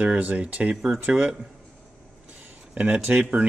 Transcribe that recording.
There is a taper to it, and that taper